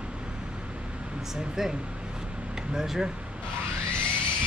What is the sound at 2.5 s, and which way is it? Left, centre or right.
Speech, centre.